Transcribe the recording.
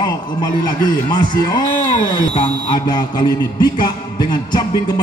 Kembali lagi masih, oh, Kang ada kali ini Dika dengan jumping kembali.